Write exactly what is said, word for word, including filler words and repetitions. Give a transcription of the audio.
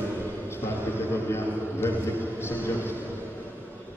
Czwarty tego dnia werdykt sędziowski.